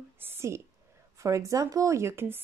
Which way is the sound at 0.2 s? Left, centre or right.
Right.